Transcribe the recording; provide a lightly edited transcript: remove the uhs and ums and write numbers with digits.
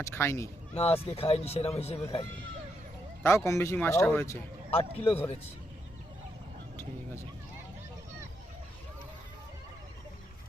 মাছ খাইনি? না, আজকে খাইনি, সেরকম হিসেবে খাইনি। তাও কম বেশি মাছটা হয়েছে। 8 কিলো ধরেছি। ঠিক আছে।